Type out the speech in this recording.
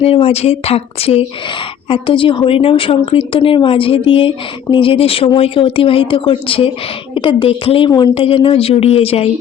মাঝে থাকছে, এত যে হরিনাম সংকীর্তনের মাঝে দিয়ে নিজেদের সময়কে অতিবাহিত করছে, এটা দেখলেই মনটা যেন জুড়িয়ে যায়।